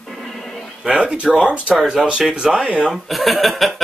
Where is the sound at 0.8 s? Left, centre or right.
Right.